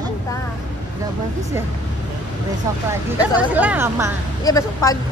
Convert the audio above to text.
Nggak bagus ya? Besok lagi kan masih lama. Iya, besok pagi.